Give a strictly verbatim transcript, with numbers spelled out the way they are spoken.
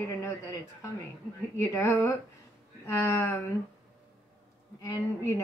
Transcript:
To know that it's coming, you know? Um, and, you know,